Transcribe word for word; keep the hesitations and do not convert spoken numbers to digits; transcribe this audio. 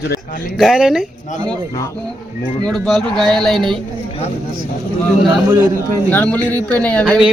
గాయాలైనాయి. మూడు బాల్లు గాయాలైనాయి, నడుములు ఇరిగిపోయినాయి. అవి.